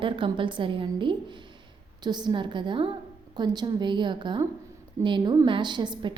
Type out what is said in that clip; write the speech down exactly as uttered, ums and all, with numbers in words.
Compulsory అండి. చూస్తున్నారు కదా, కొంచెం వేగాక నేను మ్యాష్ చేసి పెట్టు.